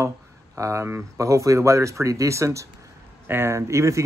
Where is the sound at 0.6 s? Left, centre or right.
Right.